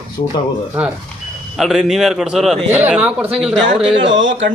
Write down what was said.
Suit ಆಗೋದು. ಹಾಂ ರೀ. ಅಲ್ರಿ, ನೀವ್ ಯಾರು ಕೊಡ್ಸೋರು ಅದು? ಇಲ್ಲ, ನಾವು ಕೊಡ್ಸಂಗಿಲ್ಲ ರೀ, ಅವ್ರು ಹೇಳಿದ್ರು.